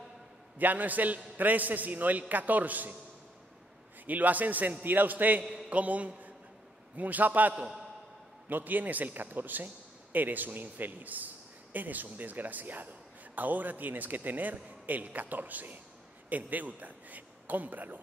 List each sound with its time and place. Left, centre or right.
0.6 s a man's voice: right
4.0 s a man's voice: right